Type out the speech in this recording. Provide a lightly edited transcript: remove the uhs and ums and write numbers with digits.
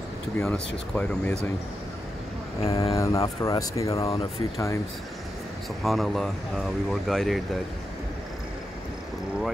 To be honest, just quite amazing. And after asking around a few times, subhanallah, we were guided that right.